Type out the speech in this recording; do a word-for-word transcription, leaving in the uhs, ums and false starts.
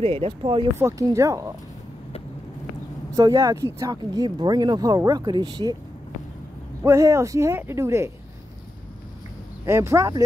That. That's part of your fucking job. So y'all keep talking, get bringing up her record and shit. Well, hell, she had to do that. And probably.